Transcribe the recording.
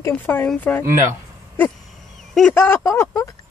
Fucking far in front. No. No.